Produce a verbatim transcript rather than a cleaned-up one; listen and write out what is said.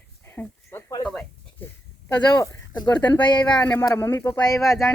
તો જો, તો ગોરધનભાઈ આવ્યા અને મારા મમ્મી પપ્પા આવ્યા જાણે.